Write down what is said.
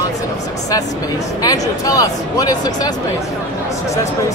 Johnson of SuccessBase. Andrew, tell us, what is SuccessBase? SuccessBase